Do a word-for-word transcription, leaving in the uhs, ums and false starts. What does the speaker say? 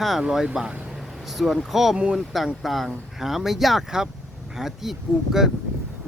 ห้าร้อย บาท ส่วนข้อมูลต่างๆ หาไม่ยากครับ หาที่ Google.